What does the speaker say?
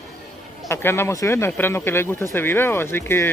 Acá andamos subiendo, esperando que les guste este video, así que